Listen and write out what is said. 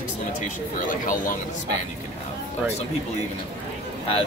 Limitation for like how long of a span you can have. Right. Some people even have had